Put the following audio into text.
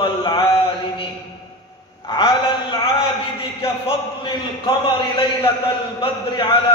العالم على العابد كفضل القمر ليلة البدر على.